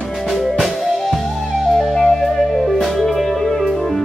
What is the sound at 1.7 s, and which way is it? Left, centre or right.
Music, centre.